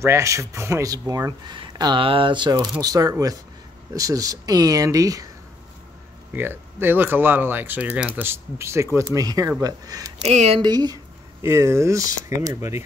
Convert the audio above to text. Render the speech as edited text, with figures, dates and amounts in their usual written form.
Rash of boys born. So we'll start with, this is Andy. They look a lot alike, so you're going to have to stick with me here. But Andy is, come here, buddy.